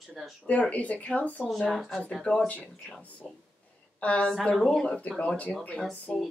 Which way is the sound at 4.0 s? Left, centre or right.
Left.